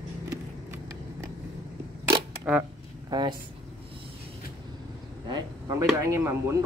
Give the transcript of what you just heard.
Đấy, còn bây giờ anh em mà muốn.